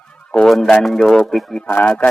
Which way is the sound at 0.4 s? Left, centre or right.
Centre.